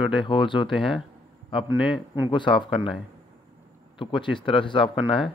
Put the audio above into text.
छोटे होल्स होते हैं अपने, उनको साफ़ करना है। तो कुछ इस तरह से साफ़ करना है।